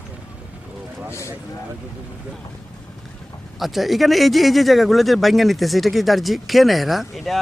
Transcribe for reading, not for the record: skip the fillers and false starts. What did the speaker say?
আচ্ছা, এখানে এই যে জায়গাগুলো যে বাইঙ্গা নিতেছে, এটা কি দার্জি খেয়ে নেয় এরা? এটা।